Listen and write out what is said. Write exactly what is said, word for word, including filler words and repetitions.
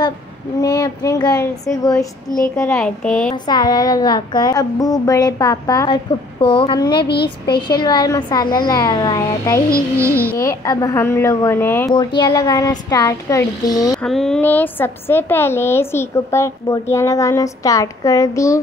अपने अपने घर से गोश्त लेकर आए थे मसाला लगाकर। अब्बू, बड़े पापा और फुप्पो, हमने भी स्पेशल वाला मसाला लगाया था। ही ही ही। अब हम लोगों ने बोटियां लगाना स्टार्ट कर दी। हमने सबसे पहले सीखों पर बोटियां लगाना स्टार्ट कर दी।